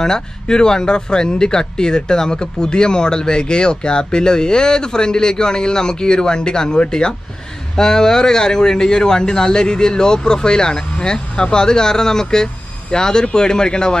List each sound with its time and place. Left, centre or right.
0.0 s speech: centre